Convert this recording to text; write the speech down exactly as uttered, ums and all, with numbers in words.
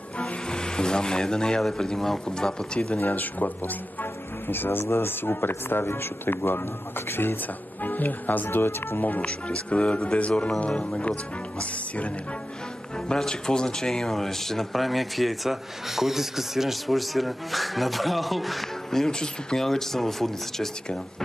Не знам, не е да не яде преди малко два пъти и да не яде шоколад после. И сега за да си го представи, защото е гладна. А какви яйца? Yeah. Аз да дойда ти помогна, защото иска да даде зор на, на готвенето. Ма с сирене. Братче, какво значение има, бе? Ще направим някакви яйца. Който иска сирене, ще сложи сирене. Направо имам чувство понякога, че съм в лудница, често ти казвам.